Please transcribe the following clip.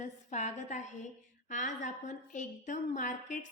स्वागत आहे. आज आपण एकदम मार्केट.